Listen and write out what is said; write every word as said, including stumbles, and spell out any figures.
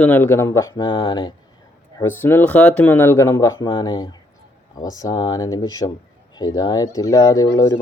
നൽകണം റഹ്മാനെ, ഹുസ്നുൽ ഖാത്തിമ നൽകണം റഹ്മാനെ. അവസാന നിമിഷം ഹിദായത്തില്ലാതെയുള്ള ഒരു.